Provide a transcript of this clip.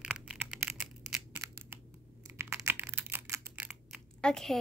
Okay.